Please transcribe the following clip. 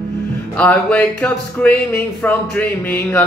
I wake up screaming from dreaming.